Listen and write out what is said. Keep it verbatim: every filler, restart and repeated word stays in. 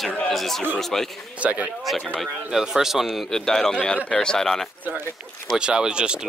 Is this your first bike? Second. Second bike. Yeah, the first one, it died on me. I had a parasite on it. Sorry. Which I was just